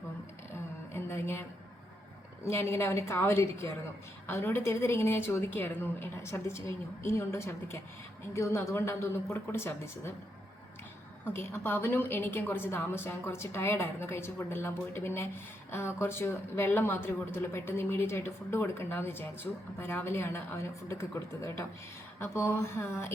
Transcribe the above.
അപ്പം എന്താ ഇങ്ങനെ ഞാനിങ്ങനെ അവന് കാവലിരിക്കുമായിരുന്നു. അവനോട് തെരുതെരെ ഇങ്ങനെ ഞാൻ ചോദിക്കുമായിരുന്നു, എടാ ഛർദ്ദിച്ചു കഴിഞ്ഞോ, ഇനിയുണ്ടോ ഛർദ്ദിക്കാൻ? എനിക്ക് തോന്നുന്നു അതുകൊണ്ടാണെന്ന് തോന്നുന്നു കൂടെ കൂടെ ഛർദ്ദിച്ചത്. ഓക്കെ, അപ്പോൾ അവനും എണീക്കാൻ കുറച്ച് താമസിച്ചു. അവൻ കുറച്ച് ടയേർഡായിരുന്നു, കഴിച്ച ഫുഡെല്ലാം പോയിട്ട്. പിന്നെ കുറച്ച് വെള്ളം മാത്രമേ കൊടുത്തുള്ളൂ. പെട്ടെന്ന് ഇമ്മീഡിയറ്റ് ആയിട്ട് ഫുഡ് കൊടുക്കണ്ടെന്ന് വിചാരിച്ചു. അപ്പോൾ രാവിലെയാണ് അവന് ഫുഡൊക്കെ കൊടുത്തത് കേട്ടോ. അപ്പോൾ.